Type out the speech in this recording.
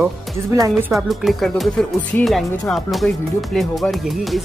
जिस भी लैंग्वेज पे आप लोग क्लिक कर दोगे फिर उसी लैंग्वेज में आप लोगों का वीडियो प्ले होगा और यही इस